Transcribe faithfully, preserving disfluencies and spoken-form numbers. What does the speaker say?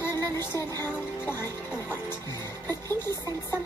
Didn't understand how, why, or what. But Pinkie sensed something.